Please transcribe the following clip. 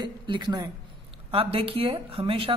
लिखना है। आप देखिए हमेशा।